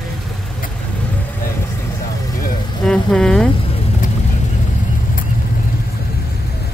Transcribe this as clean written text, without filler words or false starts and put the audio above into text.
Hey, this thing sounds good. Mm-hmm.